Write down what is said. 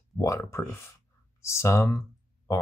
waterproof. Some